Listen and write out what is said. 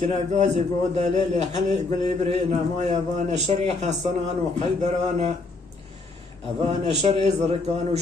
Kire gazî got delêlê helê gulê birê nemaye vane şerê Hesenan û Heyderan e. Evane şerê zirikan û.